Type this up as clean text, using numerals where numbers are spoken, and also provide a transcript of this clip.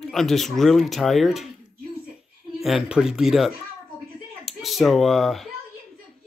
I'm just really tired and pretty beat up. So,